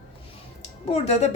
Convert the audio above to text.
Burada da